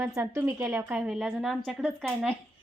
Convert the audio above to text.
माणसानं तुम्ही केल्यावर काय होईल, अजून आमच्याकडंच काय नाही.